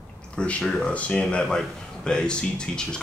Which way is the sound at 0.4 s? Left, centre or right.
Centre.